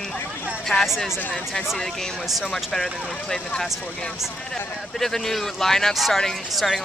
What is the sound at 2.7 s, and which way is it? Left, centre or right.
Speech, centre.